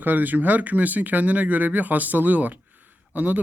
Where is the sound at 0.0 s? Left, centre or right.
Right.